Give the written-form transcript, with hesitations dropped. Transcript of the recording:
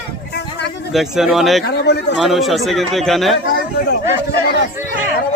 দেখছেন অনেক মানুষ আছে কিন্তু এখানে।